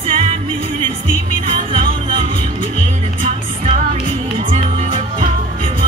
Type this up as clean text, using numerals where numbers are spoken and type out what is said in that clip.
Salmon and steaming hot lolo. We ate and talked story until we were full.